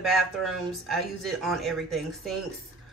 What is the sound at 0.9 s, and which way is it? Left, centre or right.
A woman's voice, centre.